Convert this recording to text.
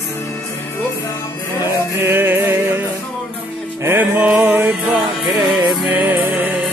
E moj bagreme.